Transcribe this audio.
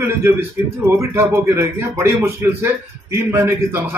लिए जो भी स्कीम थी वो भी ठप होकर रह गई है। बड़ी मुश्किल से 3 महीने की तनख्वाह।